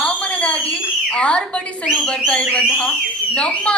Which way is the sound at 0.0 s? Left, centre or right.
Left.